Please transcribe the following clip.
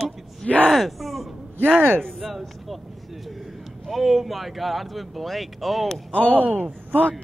Yes! Yes! That was fucking sick. Oh my god, I just went blank. Oh, fuck. Oh, fuck.